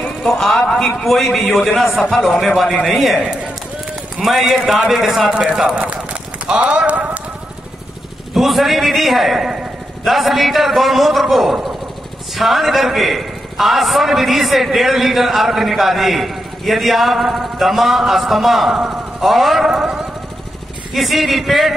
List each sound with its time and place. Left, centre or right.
0.3 s speech: centre
1.0 s a man's voice: centre
4.2 s a man's voice: centre
5.3 s speech: centre
6.4 s speech: right
8.4 s a man's voice: centre
20.9 s a man's voice: centre